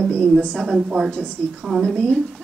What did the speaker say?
Being the seventh largest economy.